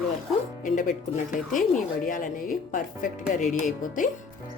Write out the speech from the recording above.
వరకు ఎండబెట్టుకున్నట్లయితే మీ వడియాలు అనేవి పర్ఫెక్ట్గా రెడీ అయిపోతాయి.